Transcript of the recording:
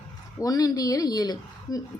1 into 7 7.